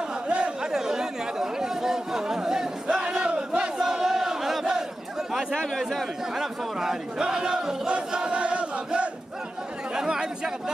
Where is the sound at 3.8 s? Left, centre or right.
Centre.